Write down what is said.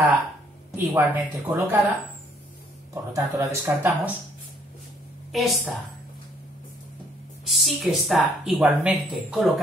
Igualmente colocada, por lo tanto la descartamos. Esta sí que está igualmente colocada.